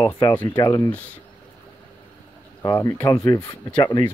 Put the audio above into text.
1,000 gallons. It comes with a Japanese